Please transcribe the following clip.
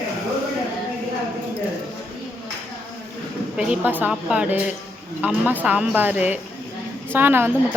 பெரியப்பா சாப்பாடு, அம்மா சாம்பார், சானா வந்து முட்டை.